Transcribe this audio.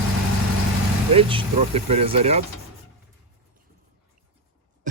Еч, трохи перезаряд.